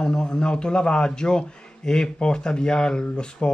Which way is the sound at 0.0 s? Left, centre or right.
Centre.